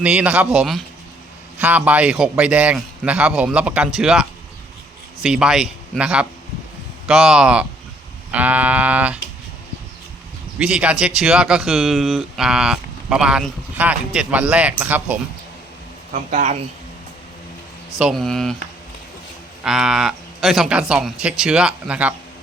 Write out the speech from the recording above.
นี้นะครับผม5ใบ6ใบแดงนะครับผมรับประกันเชื้อ4ใบนะครับ ก็ วิธีการเช็คเชื้อก็คือ ประมาณ 5-7 วันแรกนะครับผม ทำการ ส่ง ทำการส่องเช็คเชื้อนะครับ